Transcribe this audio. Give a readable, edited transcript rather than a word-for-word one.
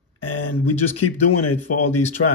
And we just keep doing it for all these tracks.